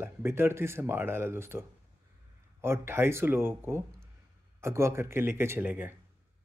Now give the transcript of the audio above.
बेदर्दी से मार डाला दोस्तों, और 250 लोगों को अगवा करके लेके चले गए।